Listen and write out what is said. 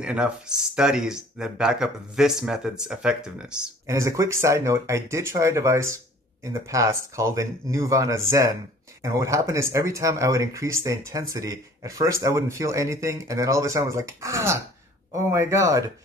Enough studies that back up this method's effectiveness. And as a quick side note, I did try a device in the past called the Neuvana Zen. And what would happen is every time I would increase the intensity, at first I wouldn't feel anything, and then all of a sudden I was like, ah, oh my God.